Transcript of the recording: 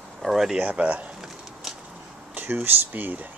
Alrighty, I have a 2-speed.